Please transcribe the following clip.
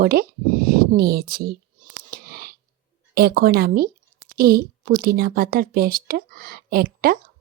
করে নিয়েছি। এখন আমি এই পুদিনা পাতার পেস্টটা একটা